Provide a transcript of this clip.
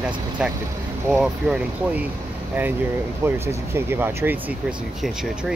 That's protected. Or if you're an employee and your employer says you can't give out trade secrets or you can't share trade